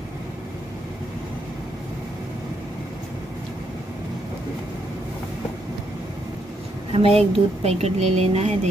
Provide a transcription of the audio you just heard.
हमें एक दूध पैकेट ले लेना है।